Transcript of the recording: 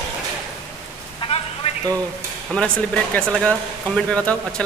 तो हमारा सेलिब्रेट कैसा लगा कमेंट पे बताओ। अच्छा।